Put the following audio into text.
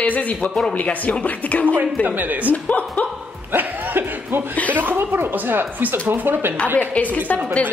Ese sí fue por obligación prácticamente. Cuéntame de eso. No. Pero cómo, o sea, fue un open mic. A ver, es que está